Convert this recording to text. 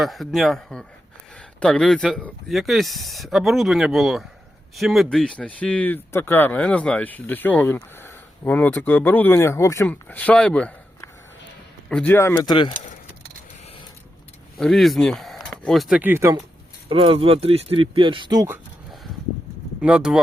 Дня. Так, дивіться, якесь оборудовання було, чи медичне, чи токарне, я не знаю, для чого воно таке оборудовання. В общем, шайби в діаметрі різні. Ось таких там раз, два, три, чотири, п'ять штук на два.